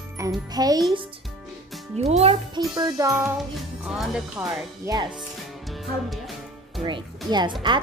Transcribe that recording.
And paste your paper doll on the card. Yes. Great. Yes.